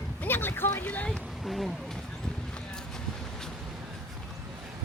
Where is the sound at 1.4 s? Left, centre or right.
Centre.